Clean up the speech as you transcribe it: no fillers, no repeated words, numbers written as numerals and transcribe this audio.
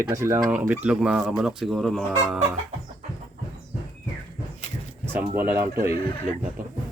Na silang umitlog mga kamanok, siguro mga isang buwan na lang to, iitlog na to.